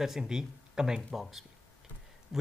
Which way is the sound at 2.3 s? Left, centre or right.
Centre.